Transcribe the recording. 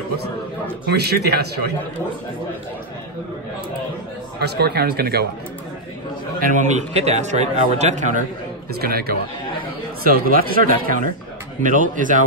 When we shoot the asteroid, our score counter is going to go up. And when we hit the asteroid, our death counter is going to go up. So the left is our death counter, middle is our